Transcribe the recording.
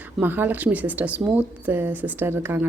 Mahalakshmi sister, smooth sister இருக்காங்க.